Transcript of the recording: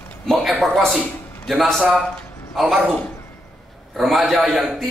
Mengevakuasi jenazah almarhum remaja yang